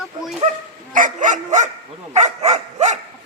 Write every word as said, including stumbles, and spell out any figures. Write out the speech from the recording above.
Puy.